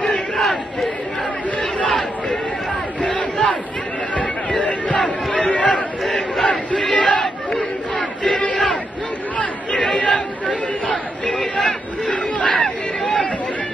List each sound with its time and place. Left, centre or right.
0.4 s crowd: centre
3.0 s crowd: left
4.1 s a sound: left
5.4 s chatter: left
6.0 s battle cry: centre
6.4 s battle cry: left
7.0 s crowd: left
9.4 s chatter: left
11.3 s hubbub: centre
12.1 s chatter: left